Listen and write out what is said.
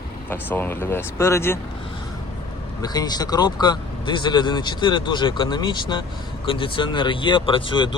Так салон виглядає спереді. Механічна коробка, дизель 1.4, дуже економічна, кондиціонер є, працює.